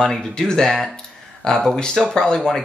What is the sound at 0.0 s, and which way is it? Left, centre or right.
Speech, centre.